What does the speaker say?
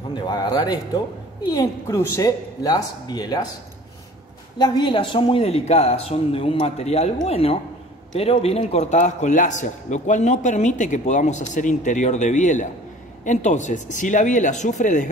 Donde va a agarrar esto y en cruce las bielas. Las bielas son muy delicadas, son de un material bueno, pero vienen cortadas con láser, lo cual no permite que podamos hacer interior de biela. Entonces, si la biela sufre desgaste,